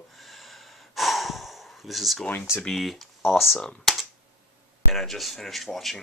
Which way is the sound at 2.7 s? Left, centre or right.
Centre.